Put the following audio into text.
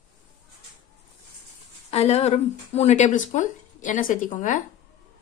அதில் ஒரு 3 table spoon எண்ணெய் சேர்த்திக்கோங்க.